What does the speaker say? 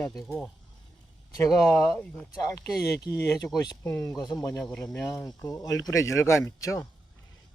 되고, 제가 이거 짧게 얘기해주고 싶은 것은 뭐냐 그러면 그 얼굴에 열감 있죠?